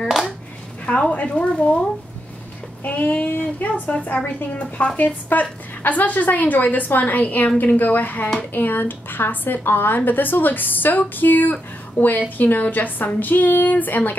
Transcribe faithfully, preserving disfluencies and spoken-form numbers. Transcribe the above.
How adorable. And yeah, so that's everything in the pockets. But as much as I enjoy this one, I am gonna go ahead and pass it on. But this will look so cute with, you know, just some jeans and like